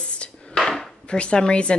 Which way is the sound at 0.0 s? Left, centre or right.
Left.